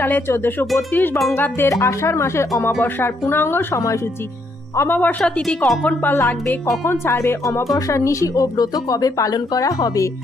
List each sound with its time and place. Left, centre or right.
0.0 s speech: left
1.7 s speech: left
4.8 s speech: left